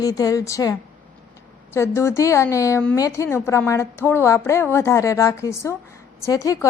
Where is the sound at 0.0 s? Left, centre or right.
Centre.